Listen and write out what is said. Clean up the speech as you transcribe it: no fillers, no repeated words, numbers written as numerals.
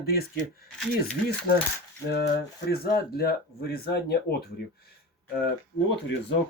Диски і, звісно, фреза для вирізання отворів. Не отворів.